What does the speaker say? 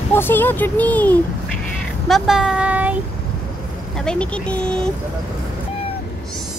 Oh, siya jud ni. Bye-bye. Bye-bye, Mikidi.